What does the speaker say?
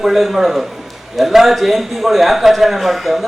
ಒಳ್ಳೇದು ಮಾಡೋದು. ಎಲ್ಲಾ ಜಯಂತಿಗಳು ಯಾಕೆ ಆಚರಣೆ ಮಾಡ್ತೇವೆ ಅಂದ್ರೆ.